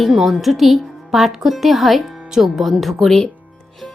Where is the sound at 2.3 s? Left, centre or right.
Centre.